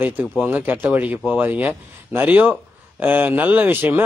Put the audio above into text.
போங்க, கெட்ட வழிக்கு போகாதீங்க. நிறைய நல்ல விஷயமே.